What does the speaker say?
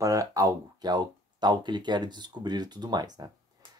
para algo, que é o tal que ele quer descobrir e tudo mais, né?